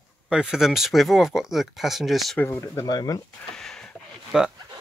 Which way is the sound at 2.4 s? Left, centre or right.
Left.